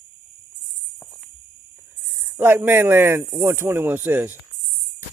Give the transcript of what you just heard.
Like Manland 121 says.